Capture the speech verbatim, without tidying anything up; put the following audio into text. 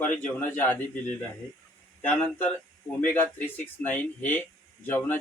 दुपारी जेवणाच्या आधी दिलेलं आहे. त्यानंतर omega three six nine हे जेवणाच्या.